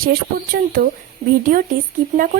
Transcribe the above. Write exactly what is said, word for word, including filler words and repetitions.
শেষ পর্যন্ত ভিডিওটি স্কিপ না করে।